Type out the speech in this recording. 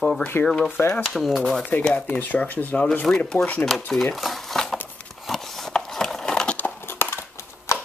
Over here real fast, and we'll take out the instructions, and I'll just read a portion of it to you.